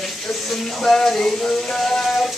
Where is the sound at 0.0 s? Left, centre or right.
Centre.